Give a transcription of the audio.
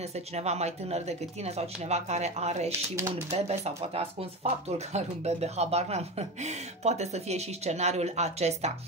Este cineva mai tânăr decât tine sau cineva care are și un bebe sau poate a ascuns faptul că are un bebe, habar n-am. Poate să fie și scenariul acesta.